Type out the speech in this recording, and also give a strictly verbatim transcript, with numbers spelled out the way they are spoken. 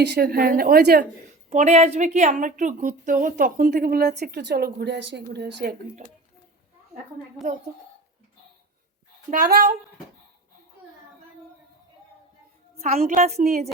হ্যাঁ, ওই যে পরে আসবে কি, আমরা একটু ঘুরতে, ও তখন থেকে বলে যাচ্ছে একটু চলো ঘুরে আসি ঘুরে আসি এক ঘন্টা। এখন এখন দাও তো। দাঁড়াও, সানগ্লাস নিয়ে।